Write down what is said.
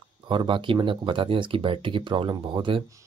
और बाकी मैंने आपको बता दिया इसकी बैटरी की प्रॉब्लम बहुत है।